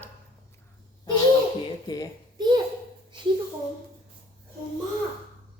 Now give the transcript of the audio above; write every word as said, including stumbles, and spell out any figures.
โอเคโอเค นี่ชีสหอมหอมมาก